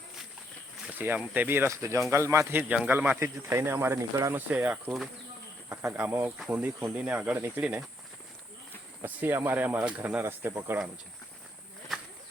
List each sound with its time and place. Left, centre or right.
0.9 s speech: right
1.7 s speech: right
2.5 s speech: centre
3.2 s speech: right
4.4 s speech: centre
5.6 s cricket: right
6.1 s speech: right
9.0 s speech: right
11.9 s a sound: centre